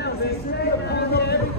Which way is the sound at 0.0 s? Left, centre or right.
Left.